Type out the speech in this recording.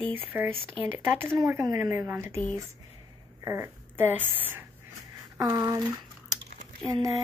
These first, and if that doesn't work, I'm going to move on to these, or this. And then.